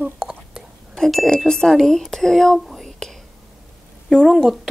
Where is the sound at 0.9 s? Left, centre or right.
Centre.